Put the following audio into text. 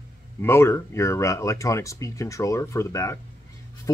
Motor, your electronic speed controller for the back.